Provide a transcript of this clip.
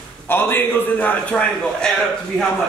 All the angles in the triangle add up to be how much?